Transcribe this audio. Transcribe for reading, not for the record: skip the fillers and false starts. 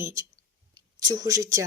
Цього життя.